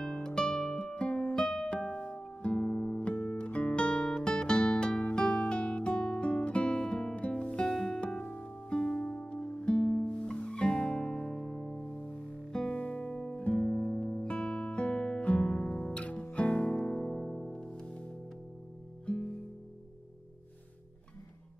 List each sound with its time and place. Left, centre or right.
0.2 s music: centre
1.3 s music: centre
2.4 s guitar: left
7.7 s music: centre
8.2 s music: left
13.4 s music: left
16.8 s music: centre
17.6 s music: centre